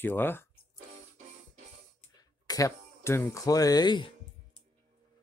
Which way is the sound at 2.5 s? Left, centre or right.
Centre.